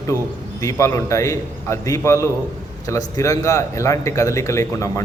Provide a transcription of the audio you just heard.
చుట్టూ దీపాలు ఉంటాయి. ఆ దీపాలు చాలా స్థిరంగా ఎలాంటి కదలిక లేకుండా.